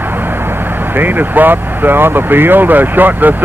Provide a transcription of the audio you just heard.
Kane is brought on the field. Short.